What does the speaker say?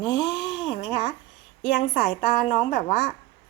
แน่เห็นไหมคะ เอียงสายตาน้องแบบว่า